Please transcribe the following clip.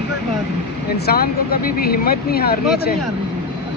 कोई बात नहीं। इंसान को कभी भी हिम्मत नहीं हारनी चाहिए।